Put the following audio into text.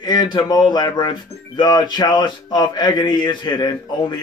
In Tamoe Labyrinth, the Chalice of Agony is hidden. Only